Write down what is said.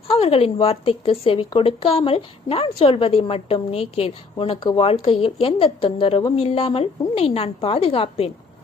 அவர்களின் வார்த்தைக்கு செவி கொடுக்காமல் நான் சொல்வதை மட்டும் நீ கேள். உனக்கு வாழ்க்கையில் எந்த தொந்தரவும் இல்லாமல் உன்னை நான் பாதுகாப்பேன்.